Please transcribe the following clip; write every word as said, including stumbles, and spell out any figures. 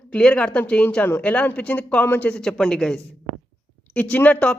క్లియర్గా అర్థం చేయించాను. ఎలా అనిపించింది కామెంట్ చేసి చెప్పండి గైస్. ఈ చిన్న టాపిక్.